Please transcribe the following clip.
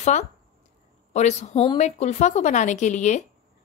और इस होममेड कुल्फ़ा को बनाने के लिए।